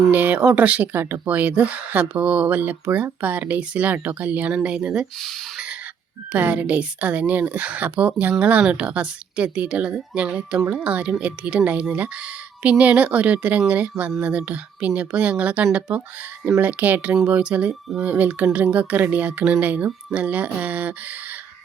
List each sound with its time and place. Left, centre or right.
0.1 s speech: right
6.3 s a woman's voice: centre